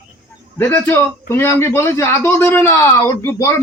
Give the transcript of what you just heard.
দেখেছো, তুমি আমাকে বলেছি আদৌ দেবে না ওর বড়।